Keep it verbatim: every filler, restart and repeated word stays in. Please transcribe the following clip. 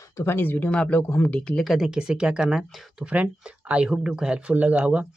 तो फ्रेंड इस वीडियो में आप लोगों को हम डिक्लेयर कर दें कैसे क्या करना है। तो friend I hope आपको हेल्पफुल लगा होगा।